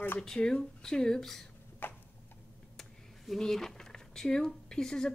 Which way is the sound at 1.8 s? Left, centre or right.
Left.